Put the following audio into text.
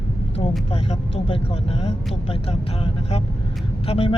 ตรงไปครับ ตรงไปก่อนนะ ตรงไปตามทางนะครับ ถ้าไม่